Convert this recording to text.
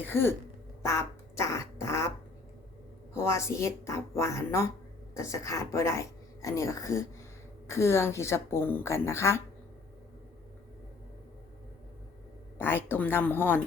คือตับจ้าตับ เพราะว่าสิเฮ็ดตับหวานเนาะก็จะขาดบ่ได้อันนี้ก็คือเครื่องที่จะปรุงกันนะคะ ไปต้มน้ำร้อน